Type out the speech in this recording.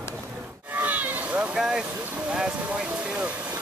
What up, guys? Last point two.